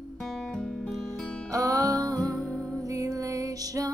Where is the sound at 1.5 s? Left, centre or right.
Right.